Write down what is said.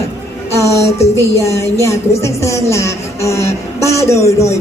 Tự vì nhà của Sang Sang là ba đời rồi.